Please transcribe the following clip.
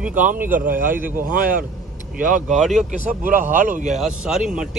भी काम नहीं कर रहा है यार। देखो हाँ यार, यार गाड़ियों के सब बुरा हाल हो गया यार, सारी मट्टी।